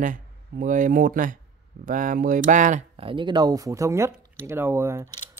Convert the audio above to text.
Này, 11 này và 13 này. Đấy, những cái đầu phổ thông nhất, những cái đầu.